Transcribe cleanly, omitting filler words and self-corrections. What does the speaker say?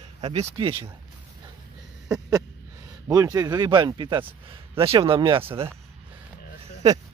Обеспечено. Будем теперь грибами питаться. Зачем нам мясо, да? Мясо.